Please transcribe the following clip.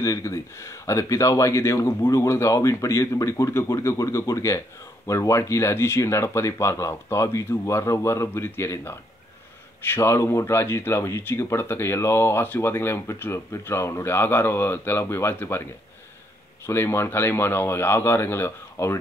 இருக்குது. அதை பிதாவாகிய தேவனுக்கு முழு உலகத்தை ஆவியின்படி ஏற்றும்படி கொடுக்க கொடுக்க கொடுக்க கொடுக்க உங்கள் வாழ்க்கையில் அதிசயம் நடப்பதை பார்க்கலாம். தாவீது வர வர விருத்தி அடைந்தான். சாலொமோன் ராஜ்யத்தில் அவன் இச்சிக்கப்படத்தக்க எல்லா ஆசீர்வாதங்களையும் அவன் பெற்றான். அவனுடைய ஆகாரத்தெல்லாம் போய் வாழ்த்து பாருங்க. சுலைமான் கலைமான் அவன் ஆகாரங்களை அவனுடைய.